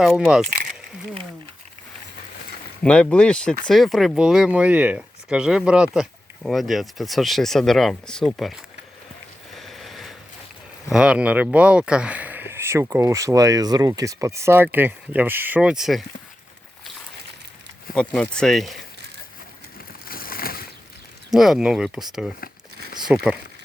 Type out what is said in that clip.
Алмаз. Найближчі цифри були мої. Скажи, брате, молодець, 560 грам, супер. Гарна рибалка. Щука ушла із рук, із подсаки. Я в шоці. От на цей. Ну і одну випустили. Супер.